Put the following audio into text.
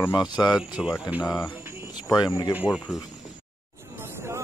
Them outside so I can spray them to get waterproof.